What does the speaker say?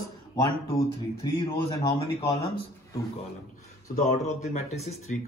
1, 2, 3. 3 rows and how many columns? 2 columns. So the order of the matrix is 3.